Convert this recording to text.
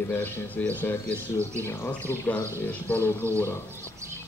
Versenyzője felkészül Tina Astrupgard és Balogh Nóra.